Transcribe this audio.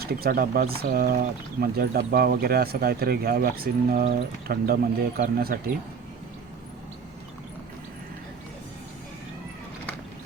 प्लास्टिकचा डब्बाच म्हणजे डब्बा वगैरे असं काहीतरी घ्या वॅक्सिन थंड म्हणजे करण्यासाठी.